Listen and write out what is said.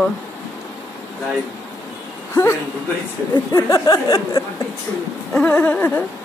তাই দুটোই ছেলে।